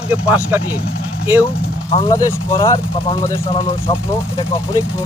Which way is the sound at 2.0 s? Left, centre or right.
Centre.